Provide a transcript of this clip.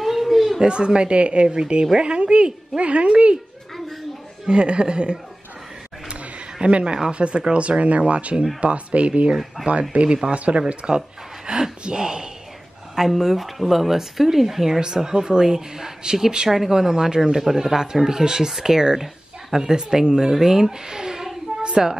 This is my day every day. We're hungry. We're hungry. I'm hungry. I'm in my office. The girls are in there watching Boss Baby or Baby Boss, whatever it's called. Yay. I moved Lola's food in here, so hopefully she keeps trying to go in the laundry room to go to the bathroom because she's scared of this thing moving. So